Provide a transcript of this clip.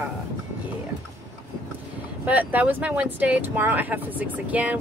Yeah. But that was my Wednesday. Tomorrow I have physics again.